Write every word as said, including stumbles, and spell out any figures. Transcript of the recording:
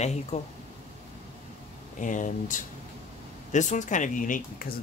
Mexico. And this one's kind of unique because of